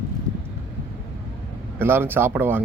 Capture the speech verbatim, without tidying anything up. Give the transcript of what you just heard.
எல்லாரும் சாப்பிட வாங்க.